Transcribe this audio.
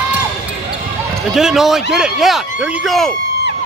And get it, Nolan. Get it. Yeah, there you go.